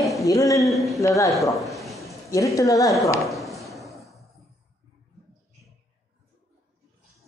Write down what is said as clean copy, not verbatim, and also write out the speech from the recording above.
இருளில் தான் இருக்கிறோம், இருட்டில் தான் இருக்கிறோம்.